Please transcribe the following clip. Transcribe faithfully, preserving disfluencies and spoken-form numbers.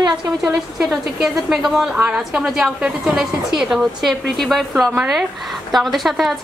আজকে আমি চলে এসেছি, এটা হচ্ছে কেজেড মেগামল। আর আজকে আমরা যে আউটলেটে চলে এসেছি এটা হচ্ছে প্রিটি বাই ফ্লমারের। তো আমাদের সাথে আছে।